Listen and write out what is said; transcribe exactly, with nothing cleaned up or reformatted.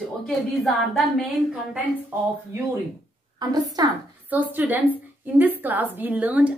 Okay, these are the main contents of urine. Understand? So students, in this class we learned